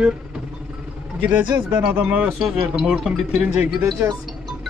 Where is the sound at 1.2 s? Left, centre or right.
Right.